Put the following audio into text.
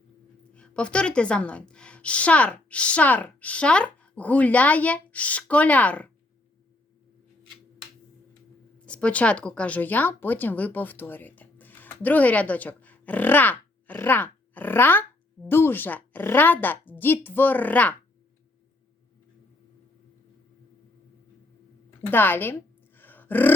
Повторюйте за мною. Шар, шар, шар, гуляє школяр. Спочатку кажу я, потім ви повторюєте. Другий рядочок. Ра, ра, ра, дуже рада дітвора. Далі.